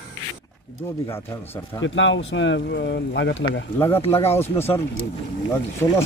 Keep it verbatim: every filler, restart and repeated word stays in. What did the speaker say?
दो बीघा था सर था। कितना उसमें लागत लगा? लागत लगा उसमें सर सोलह।